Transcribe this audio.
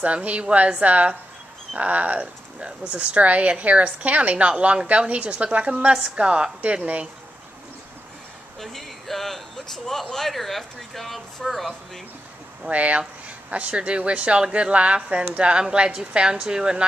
He was a stray at Harris County not long ago, and he just looked like a muskox, didn't he? Well, he looks a lot lighter after he got all the fur off of him. Well, I sure do wish y'all a good life, and I'm glad you found you a